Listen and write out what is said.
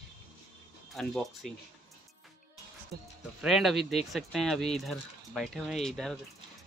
Unboxing. तो friend अभी देख सकते हैं, अभी इधर बैठे हुए हैं, इधर।